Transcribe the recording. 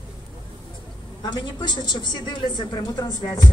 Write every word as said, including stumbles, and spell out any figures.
А мені пишуть, що всі дивляться пряму трансляцію.